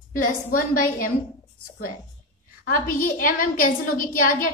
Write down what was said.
Plus 1 by m square. आप ये M M cancel हो गया, क्या आ गया?